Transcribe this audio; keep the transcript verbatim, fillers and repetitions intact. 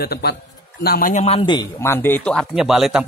Tempat namanya Mande. Mande itu artinya balai.